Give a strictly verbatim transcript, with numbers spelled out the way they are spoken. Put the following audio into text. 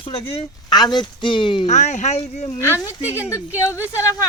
কি? আমিত্তি। High high রে। আমি তো কিন্তু কেউ বিচারা।